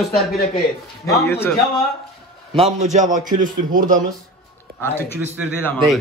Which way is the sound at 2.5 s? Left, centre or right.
Right.